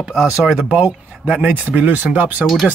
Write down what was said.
Sorry, the bolt that needs to be loosened up. So we'll just